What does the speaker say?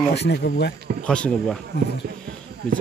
खस्नेको बुवा। खस्नेको बुवा।